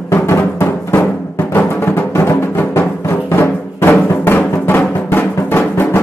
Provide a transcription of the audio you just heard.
(no speech)